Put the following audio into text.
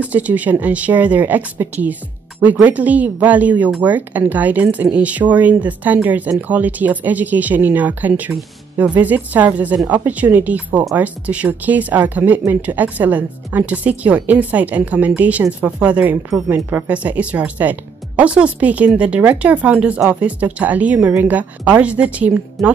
Institution and share their expertise. We greatly value your work and guidance in ensuring the standards and quality of education in our country. Your visit serves as an opportunity for us to showcase our commitment to excellence and to seek your insight and commendations for further improvement, Professor Israr said. Also speaking, the Director of Founders Office, Dr. Aliyu Maringa, urged the team not